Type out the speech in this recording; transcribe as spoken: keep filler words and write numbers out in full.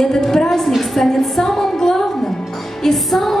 Этот праздник станет самым главным и самым